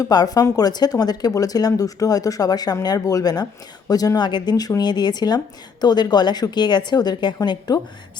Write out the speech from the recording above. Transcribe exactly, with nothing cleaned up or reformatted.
Perform করেছে। তোমাদেরকে বলেছিলাম দুষ্টু হয়তো সবার সামনে আর বলবে না, ওই জন্য আগের দিন শুনিয়ে দিয়েছিলাম। তো ওদের গলা শুকিয়ে গেছে, ওদেরকে এখন একটু।